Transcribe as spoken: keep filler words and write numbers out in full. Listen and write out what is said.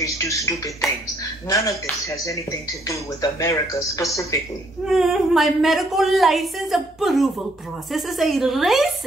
Do stupid things. None of this has anything to do with America specifically. Mm, my medical license approval process is a race.